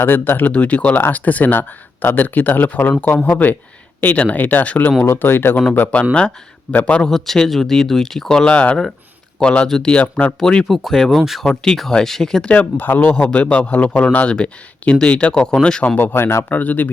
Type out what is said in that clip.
তাদের তাহলে দুইটি কলা আসতেছে না, তাদের কি তাহলে ফলন কম হবে? এইটা না, এটা আসলে মূলত এটা কোনো ব্যাপার না। ব্যাপার হচ্ছে যদি দুইটি কলা যদি আপনার পরিপক্ক এবং সঠিক হয় সেক্ষেত্রে ভালো হবে বা ভালো ফলন আসবে, কিন্তু এটা কখনোই সম্ভব হয় না। আপনার যদি